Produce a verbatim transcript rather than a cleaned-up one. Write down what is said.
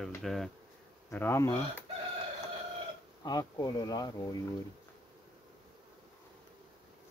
De ramă acolo la roiuri.